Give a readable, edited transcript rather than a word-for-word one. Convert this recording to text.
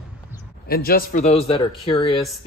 And just for those that are curious,